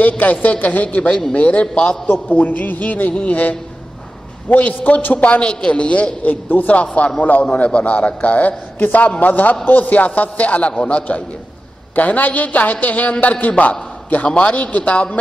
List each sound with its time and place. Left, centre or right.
0.0 s a woman's voice: left
2.0 s a woman's voice: left
6.2 s a man's voice: left